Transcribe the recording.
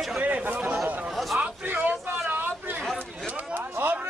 Ապրի հոբարը, ապրի։